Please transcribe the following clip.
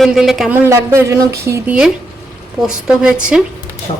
তেল দিলে কেমন লাগবে, ওই জন্য ঘি দিয়ে পোস্ত হয়েছে।